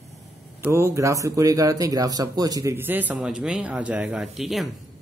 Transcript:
तो ग्राफ को लेकर आते हैं, ग्राफ सबको अच्छी तरीके से समझ में आ जाएगा, ठीक है।